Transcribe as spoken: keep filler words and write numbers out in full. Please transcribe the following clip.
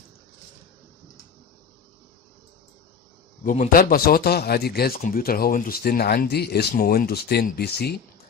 بمنتهى البساطة ادي جهاز كمبيوتر هو Windows عشرة عندي، اسمه Windows عشرة PC.